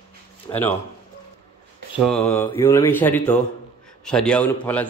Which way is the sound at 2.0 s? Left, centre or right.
Centre.